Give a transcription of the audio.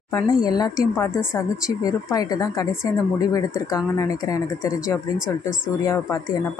பண்ண எல்லாத்தையும் பார்த்து சகிச்சு வெறுப்பாயிட்டு தான் கடைசி அந்த முடிவு எடுத்திருக்காங்கன்னு நினைக்கிறேன் எனக்கு தெரிஞ்சு அப்படின்னு சொல்லிட்டு சூர்யாவை பார்த்து என்ன.